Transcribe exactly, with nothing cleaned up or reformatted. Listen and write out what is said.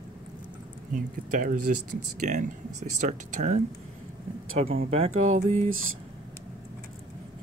You get that resistance again as they start to turn. Tug on the back of all these.